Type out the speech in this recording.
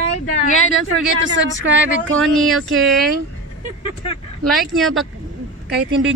Yeah, don't forget to subscribe with Connie, okay? Like nyo, kahit hindi.